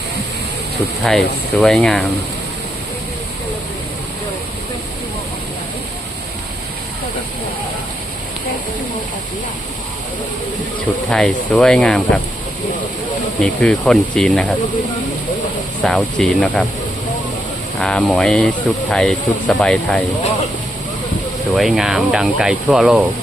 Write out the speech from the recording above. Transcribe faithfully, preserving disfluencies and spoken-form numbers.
ชุดไทยสวยงาม ชุดไทยสวยงามครับ นี่คือคนจีนนะครับ สาวจีนนะครับ อาหมวยชุดไทยชุดสบายไทย สวยงามดังไกลทั่วโลก